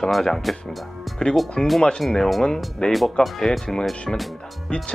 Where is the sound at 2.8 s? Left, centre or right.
Left.